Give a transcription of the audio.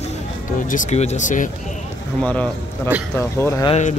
तो जिसकी वजह से हमारा राब्ता हो रहा है।